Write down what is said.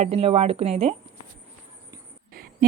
గార్డెన్లో వాడుకునేదే.